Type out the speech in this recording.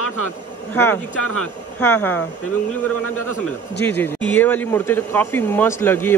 8 हाथ, हाँ। 4 हाथ। हाँ हाँ। तो उंगली वगैरह बनाने में ज्यादा समय लगता है। जी जी जी। ये वाली मूर्ति तो काफी मस्त लगी है।